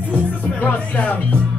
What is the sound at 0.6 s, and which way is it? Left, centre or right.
Music, left.